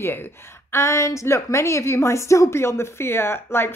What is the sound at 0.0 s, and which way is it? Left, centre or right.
A woman's voice, left.